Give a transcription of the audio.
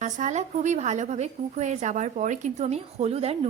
মশালা খুবই ভালোভাবে কুক হয়ে যাবার পর কিন্তু আমি হলুদ আর